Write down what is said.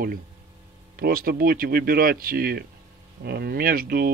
Просто будете выбирать между.